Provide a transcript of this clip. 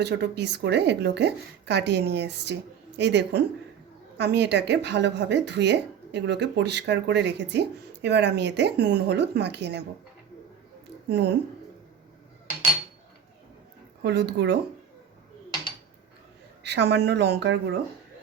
ছোট পিস করে এগুলোকে কাটিয়ে নিয়ে এসেছি। এই দেখুন, আমি এটাকে ভালোভাবে ধুয়ে এগুলোকে পরিষ্কার করে রেখেছি। এবার আমি এতে নুন হলুদ মাখিয়ে নেব। নুন, হলুদ গুঁড়ো, সামান্য লঙ্কার গুঁড়ো।